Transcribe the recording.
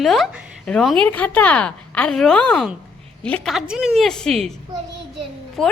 রঙের খাতা আর রং এগুলো কার জন্য নিয়ে আসছিস?